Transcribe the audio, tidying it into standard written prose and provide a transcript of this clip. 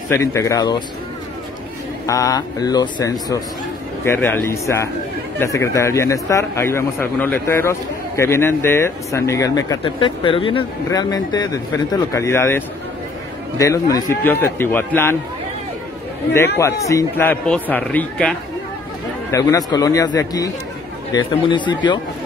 Ser integrados a los censos que realiza la Secretaría del Bienestar. Ahí vemos algunos letreros que vienen de San Miguel Mecatepec, pero vienen realmente de diferentes localidades de los municipios de Tihuatlán, de Coatzintla, de Poza Rica, de algunas colonias de aquí, de este municipio.